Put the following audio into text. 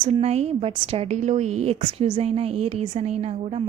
ఉన్నాయి. బట్ స్టడీలో ఏ ఎక్స్క్యూజ్ అయినా, ఏ రీజన్ అయినా కూడా.